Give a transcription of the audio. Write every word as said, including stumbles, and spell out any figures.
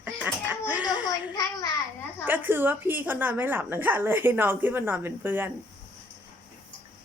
แม่ปุ้ยดูคนข้างหลังนะคะ ก็คือว่าพี่เขานอนไม่หลับนะคะ เลยน้องขึ้นมานอนเป็นเพื่อน